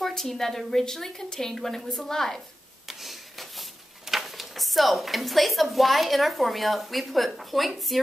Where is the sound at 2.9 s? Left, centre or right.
Centre.